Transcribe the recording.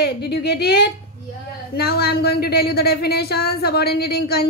Did you get it? Yes. Now I am going to tell you the definition, subordinating.